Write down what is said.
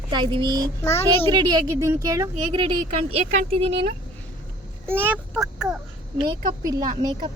ಹೋಗ್ತಾ ಇದೀವಿ. ಹೇಗೆ ರೆಡಿ ಆಗಿದ್ದೀನಿ ಕೇಳು. ಹೇಗೆ ಕಾಣ್ತಿದ್ದೀನಿ ನೀನು? ಮೇಕಪ್ ಇಲ್ಲ, ಮೇಕಪ್.